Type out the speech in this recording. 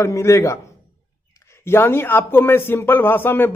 मिलेगा। यानी आपको मैं सिंपल भाषा में।